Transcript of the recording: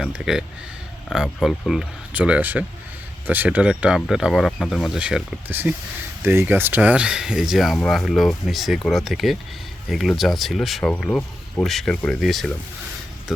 এখান থেকে ফল ফুল চলে আসে। তা সেটার একটা আপডেট আবার আপনাদের মাঝে শেয়ার করতেছি। তো এই গাছটার এই যে আমরা হলো নিচে গোড়া থেকে এগুলো যা ছিল সব হলো পরিষ্কার করে দিয়েছিলাম। তো।